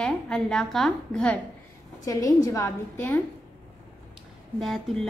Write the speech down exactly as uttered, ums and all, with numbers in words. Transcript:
है अल्लाह का घर। चलें जवाब लिखते हैं। बैतुल्लाह।